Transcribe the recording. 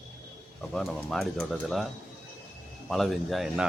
அப்போ நம்ம மாடி தோட்டத்தில் மழை பெஞ்சால் என்ன?